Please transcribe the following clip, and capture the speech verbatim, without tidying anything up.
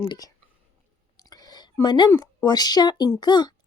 మనం వర్ష ఇంకా.